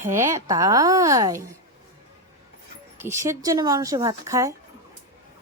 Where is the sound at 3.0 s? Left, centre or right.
Centre.